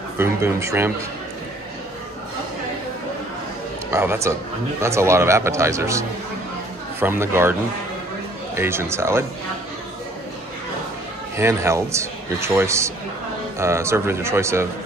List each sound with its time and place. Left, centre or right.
0.2 s a man's voice: centre
3.9 s a man's voice: centre
8.5 s a man's voice: centre
11.3 s a man's voice: centre